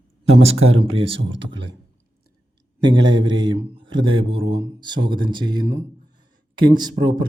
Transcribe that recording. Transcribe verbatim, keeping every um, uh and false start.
നമസ്കാരം പ്രിയ സുഹൃത്തുക്കളെ, നിങ്ങളേവരെയും ഹൃദയപൂർവ്വം സ്വാഗതം ചെയ്യുന്നു കിങ്സ് പ്രോപ്പർട്ടി.